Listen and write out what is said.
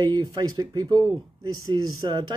Hey Facebook people, this is